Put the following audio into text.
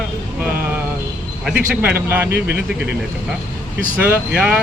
अधीक्षक मॅडमला आम्ही विनंती केलेली आहे त्यांना की या.